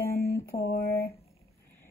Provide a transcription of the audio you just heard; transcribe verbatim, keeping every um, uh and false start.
For.